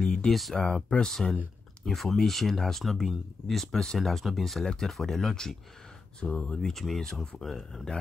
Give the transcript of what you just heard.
This person information has not been, this person has not been selected for the lottery, so which means that.